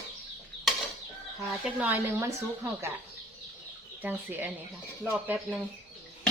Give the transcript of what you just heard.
ถ้าจักหน่อยหนึ่งมันสุกเฮากะ จังเสียนี่ค่ะ รอแป๊บหนึ่ง